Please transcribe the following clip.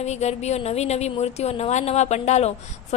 નવી ગરબીઓ, નવી નવી મૂર્તિઓ, નવા નવા પંડાલો.